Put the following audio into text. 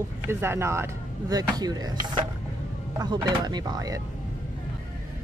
Is that not the cutest? I hope they let me buy it.